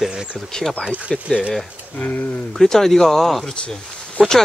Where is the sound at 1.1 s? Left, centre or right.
Centre.